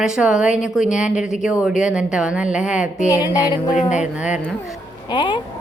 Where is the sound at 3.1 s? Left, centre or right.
Centre.